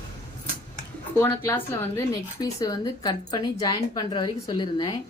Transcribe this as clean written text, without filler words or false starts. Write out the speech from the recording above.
போன கிளாஸில் வந்து நெக் பீஸை வந்து கட் பண்ணி ஜாயின் பண்ணுற வரைக்கும் சொல்லியிருந்தேன்.